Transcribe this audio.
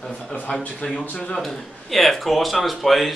of hope to cling on to as well, didn't it? Yeah, of course, and as players,